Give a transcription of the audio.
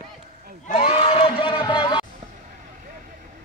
और जाना पड़ेगा।